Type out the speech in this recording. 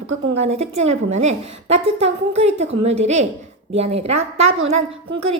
복합 공간의 특징을 보면은 따뜻한 콘크리트 건물들이, 미안해 얘들아, 따분한 콘크리트.